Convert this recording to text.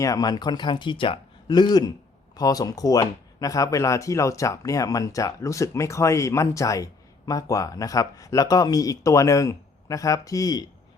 เนี่ยมันค่อนข้างที่จะลื่นพอสมควรนะครับ เวลาที่เราจับเนี่ยมันจะรู้สึกไม่ค่อยมั่นใจมากกว่านะครับ แล้วก็มีอีกตัวหนึ่งนะครับที่